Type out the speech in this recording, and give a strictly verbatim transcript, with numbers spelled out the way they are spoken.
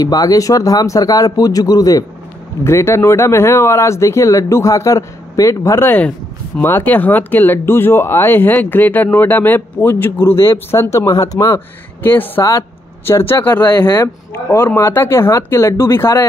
बागेश्वर धाम सरकार पूज्य गुरुदेव ग्रेटर नोएडा में हैं और आज देखिए लड्डू खाकर पेट भर रहे हैं। माँ के हाथ के लड्डू जो आए हैं ग्रेटर नोएडा में पूज्य गुरुदेव संत महात्मा के साथ चर्चा कर रहे हैं और माता के हाथ के लड्डू भी खा रहे हैं।